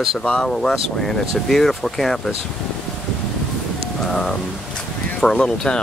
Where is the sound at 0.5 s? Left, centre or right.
Centre.